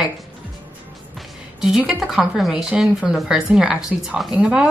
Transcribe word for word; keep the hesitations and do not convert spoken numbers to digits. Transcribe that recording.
Like, did you get the confirmation from the person you're actually talking about?